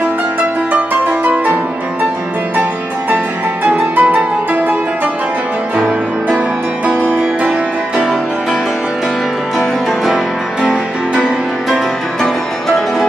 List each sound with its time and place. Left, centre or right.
0.7 s music: right
3.9 s music: right
5.8 s music: right
9.6 s music: centre
12.2 s music: centre